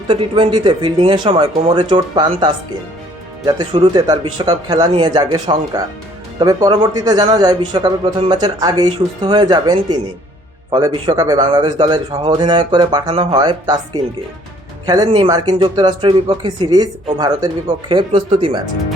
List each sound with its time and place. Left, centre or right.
0.1 s speech: right